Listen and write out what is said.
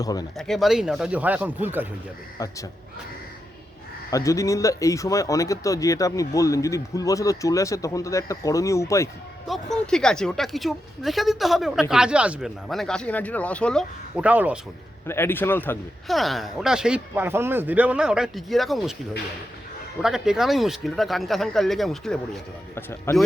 হবে না। একেবারেই না, ওটা যদি হয় এখন ভুল কাজ হয়ে যাবে। আচ্ছা, আর যদি নীলদা এই সময় অনেকের তো যেটা আপনি বললেন যদি ভুলবশত চলে আসে তখন তাদের একটা করণীয় উপায় কি? তখন ঠিক আছে, ওটা কিছু রেখে দিতে হবে, ওটা কাজে আসবে না, মানে গাছের এনার্জিটা লস হলো, ওটাও লস হলো, মানে অ্যাডিশনাল থাকবে। হ্যাঁ, ওটা সেই পারফরমেন্স দেবেও না, ওটা টিকিয়ে রাখা মুশকিল হয়ে যাবে, ওটাকে টেকানোই মুশকিল, ওটা কাঙ্কা সাঙ্কার লেগে মুশকিলে পড়ে যেতে হবে। আচ্ছা।